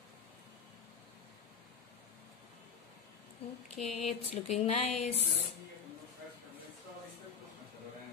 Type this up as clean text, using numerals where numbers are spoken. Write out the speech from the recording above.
Okay, it's looking nice.